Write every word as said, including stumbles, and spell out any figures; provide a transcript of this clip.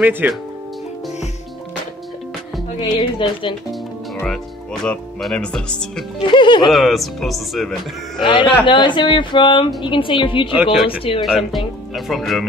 Meet you. Okay, here's Dustin. Alright, what's up? My name is Dustin. What am I supposed to say, man? Uh, I don't know. Say where you're from. You can say your future goals okay, okay. too, or I'm, something. I'm from Germany.